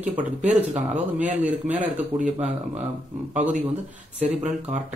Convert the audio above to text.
பிரிக்கப்பட்டிருக்கு, பேர் வச்சிருக்காங்க. அதாவது மேல இருக்கக்கூடிய பகுதி வந்து செரிப்ரல் கார்டெக்ஸ்.